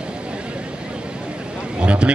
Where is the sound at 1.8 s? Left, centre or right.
Right.